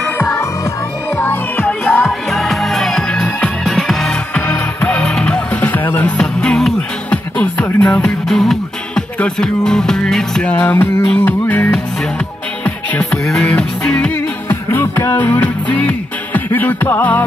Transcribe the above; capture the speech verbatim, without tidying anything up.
В зелен саду, узор на виду, хтось любиться, милується, щасливі всі, рука у руці, ідуть.